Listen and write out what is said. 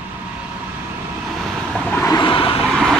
(no speech)